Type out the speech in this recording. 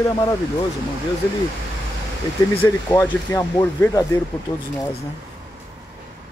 Ele é maravilhoso, irmão. Deus, ele tem misericórdia, ele tem amor verdadeiro por todos nós, né?